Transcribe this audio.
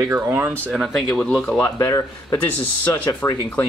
Bigger arms, and I think it would look a lot better. But this is such a freaking clean